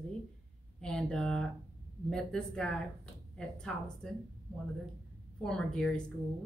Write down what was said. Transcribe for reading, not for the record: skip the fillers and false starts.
And met this guy at Tolleston, one of the former Gary schools.